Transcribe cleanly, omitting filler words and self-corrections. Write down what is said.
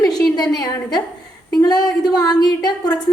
Machine തന്നെയാണിത്. നിങ്ങൾ ഇത് വാങ്ങിയിട്ട് കുറച്ച്